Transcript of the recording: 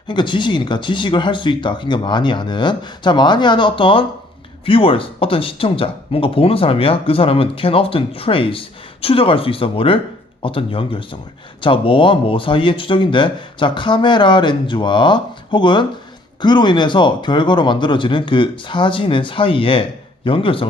그러니까 지식이니까 지식을 할 수 있다. 그러니까 많이 아는. 자, 많이 아는 어떤 viewers, 어떤 시청자, 뭔가 보는 사람이야. 그 사람은 can often trace, 추적할 수 있어. 뭐를? 어떤 연결성을. 자, 뭐와 뭐 사이의 추적인데, 자, 카메라 렌즈와 혹은 그로 인해서 결과로 만들어지는 그 사진의 사이에 연결성을.